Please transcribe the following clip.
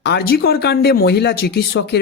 আরজিকর কাণ্ডে মহিলা চিকিৎসকের।